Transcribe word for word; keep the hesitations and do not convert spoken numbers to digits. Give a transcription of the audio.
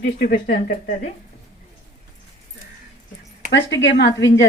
Distribution करता. First game आत विंजा.